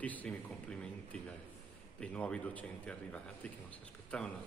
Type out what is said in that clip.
Tantissimi complimenti dai nuovi docenti arrivati che non si aspettavano.